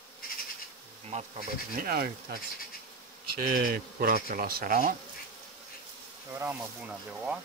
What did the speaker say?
Matca bătrână. Ia uitați ce curată lasă rama. O ramă bună de oa.